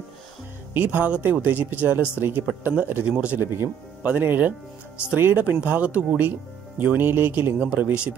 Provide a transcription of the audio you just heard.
ഈ ഭാഗത്തെ ഉത്തേജിപ്പിച്ചാൽ സ്ത്രീക്ക് പെട്ടെന്ന് രതിമൂർച്ച ലഭിക്കും. 17. സ്ത്രീയുടെ പിൻഭാഗത്തുകൂടി യോനിയിലേക്ക് ലിംഗം പ്രവേശിപ്പിക്കും.